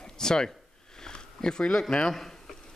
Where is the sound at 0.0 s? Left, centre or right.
Left.